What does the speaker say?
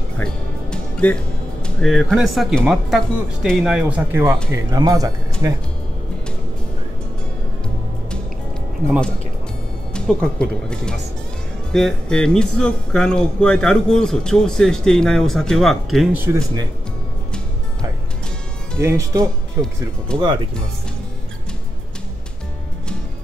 はい。で、加熱殺菌を全くしていないお酒は、生酒ですね。生酒と書くことができます。で、水を加えてアルコール度数を調整していないお酒は原酒ですね。はい、原酒と表記することができます。